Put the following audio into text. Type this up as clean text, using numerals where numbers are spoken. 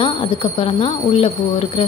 அதுக்கப்புறம் தான் உள்ளே இருக்கிற.